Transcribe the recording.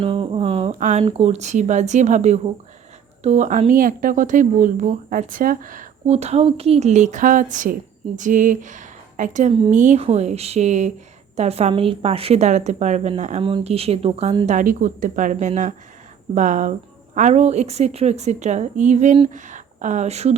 Earn করছি বা যেভাবে হোক। তো আমি একটা কথাই বলবো, আচ্ছা কোথাও কি লেখা আছে যে একটা মেয়ে হয়ে সে তার ফ্যামিলির পাশে দাঁড়াতে পারবে না, এমনকি সে দোকানদারি করতে পারবে না বা আরও etcetera etcetera, even শুধু।